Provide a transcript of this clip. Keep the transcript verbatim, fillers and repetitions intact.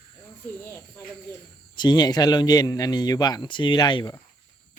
ยังสี่แยกไฟลมเย็น สีแยกชายลมเย็น อันนี้อยู่บ้านชีวิไลบ่